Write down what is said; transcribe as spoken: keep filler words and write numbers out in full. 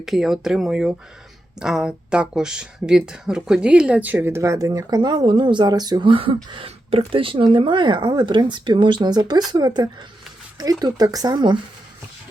Які я отримую а, також від рукоділля чи від ведення каналу. Ну, зараз його практично немає, але, в принципі, можна записувати. І тут так само.